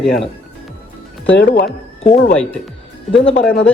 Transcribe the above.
ഏരിയയാണ്. Third one cool white. ഇതെന്ന് പറയുന്നത്